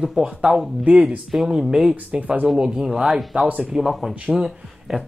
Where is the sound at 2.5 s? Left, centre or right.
Right.